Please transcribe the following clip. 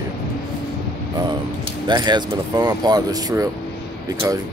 That has been a fun part of this trip because